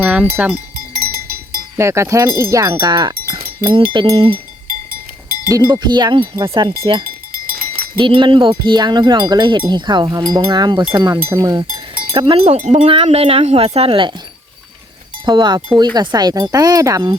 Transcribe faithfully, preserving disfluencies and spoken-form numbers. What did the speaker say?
งามซ้ำ แล้วก็แถมอีกอย่างก็มันเป็น ดินบ่เพียงว่าซั่นเสีย ดินมันบ่เพียงเนาะพี่น้องก็เลยเห็นให้เขาหำบ่งามบ่สม่ำเสมอ กับมันบ่บ่งามเลยนะว่าซั่นแหละ เพราะว่าปุ๋ยก็ใส่ตั้งแต่ดำ